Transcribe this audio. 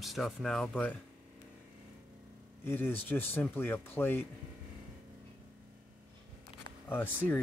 Stuff now, but it is just simply a plate, a series.